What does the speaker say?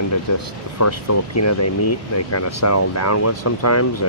To just the first Filipina they meet, they kind of settle down with sometimes.